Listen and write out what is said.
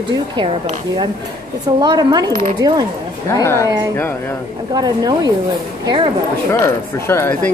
Do care about you. And it's a lot of money you're dealing with, right? I've got to know you and care about you. For sure, for sure. I think.